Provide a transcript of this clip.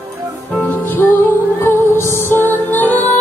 Ayoko sana.